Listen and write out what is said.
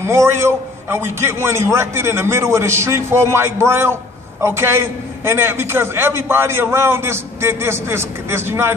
Memorial, and we get one erected in the middle of the street for Mike Brown, okay? And that because everybody around this United